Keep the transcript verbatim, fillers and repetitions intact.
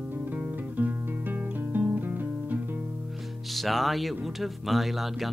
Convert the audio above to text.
Saw you out of my lad.